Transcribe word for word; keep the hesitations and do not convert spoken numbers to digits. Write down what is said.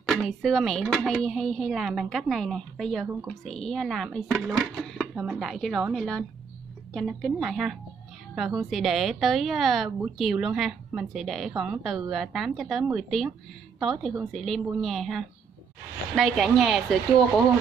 Ngày xưa mẹ Hương hay hay hay làm bằng cách này nè, bây giờ Hương cũng sẽ làm y xì luôn. Rồi mình đậy cái rổ này lên cho nó kín lại ha. Rồi Hương sẽ để tới buổi chiều luôn ha. Mình sẽ để khoảng từ tám cho tới mười tiếng. Tối thì Hương sẽ đem vô nhà ha. Đây cả nhà, sữa chua của Hương.